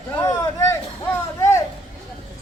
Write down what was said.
Modi Modi.